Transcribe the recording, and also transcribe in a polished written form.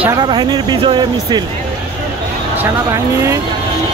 সেনাবাহিনীর বিজয়ে মিছিল, সেনাবাহিনী।